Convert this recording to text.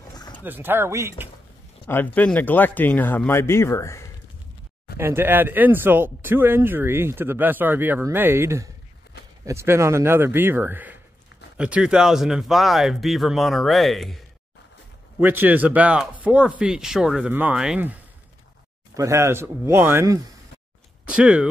This entire week, I've been neglecting my Beaver. And to add insult to injury to the best RV ever made, it's been on another Beaver. A 2005 Beaver Monterey, which is about 4 feet shorter than mine, but has 1, 2,